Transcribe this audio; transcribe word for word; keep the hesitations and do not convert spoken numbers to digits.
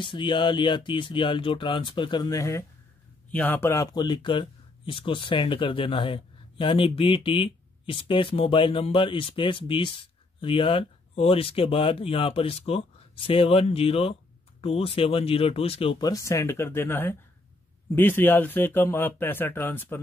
रियाल या तीस रियाल जो ट्रांसफ़र करने हैं यहाँ पर आपको लिखकर इसको सेंड कर देना है, यानी B T space mobile number space बीस रियाल और इसके बाद यहाँ पर इसको seven zero two seven zero two इसके ऊपर सेंड कर देना है। बीस रियाल से कम आप पैसा ट्रांसफर।